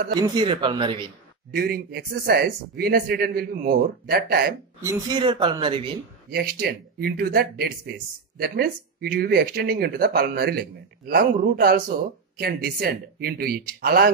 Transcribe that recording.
Inferior pulmonary vein. During exercise, venous return will be more. That time, inferior pulmonary vein extend into the dead space. That means it will be extending into the pulmonary ligament. Lung root also can descend into it along.